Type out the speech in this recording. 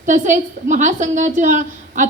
तसेच महासंघाच्या.